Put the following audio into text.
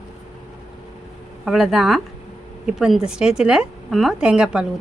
அவ்வளோதான். இப்போ இந்த ஸ்டேஜில் நம்ம தேங்காய் பால்.